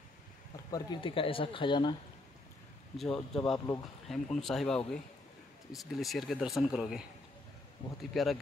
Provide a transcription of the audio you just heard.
और प्रकृति का ऐसा खजाना जो जब आप लोग हेमकुंड साहिब आओगे तो इस ग्लेशियर के दर्शन करोगे। बहुत ही प्यारा।